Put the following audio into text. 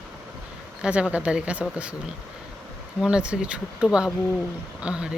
কাঁচা পাকা দাড়ি, কাঁচা পাকা চুল, মনে হচ্ছে কি ছোট্ট বাবু। আহারে।